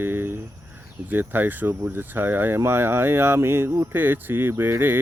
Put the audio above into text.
যেথায় সবুজ ছায়ায় মায়ায় আমি উঠেছি বেড়ে।